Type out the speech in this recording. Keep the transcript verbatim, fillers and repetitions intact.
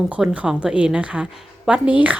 งคลของตัวเองนะคะ วัดนี้